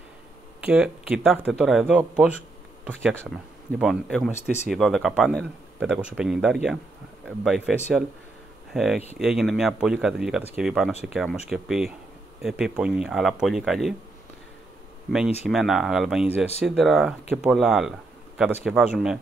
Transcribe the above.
Και κοιτάξτε τώρα εδώ πώς το φτιάξαμε. Λοιπόν, έχουμε στήσει 12 πάνελ, 550 bifacial. Έγινε μια πολύ καλή κατασκευή πάνω σε κεραμοσκεπή, επίπονη αλλά πολύ καλή, με ενισχυμένα γαλβανιζέ σίδερα και πολλά άλλα. Κατασκευάζουμε.